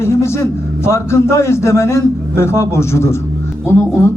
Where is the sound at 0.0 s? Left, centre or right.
Left.